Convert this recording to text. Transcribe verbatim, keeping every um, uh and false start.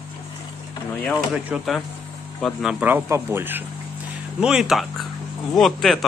Но я уже что-то поднабрал побольше. Ну и так, вот это.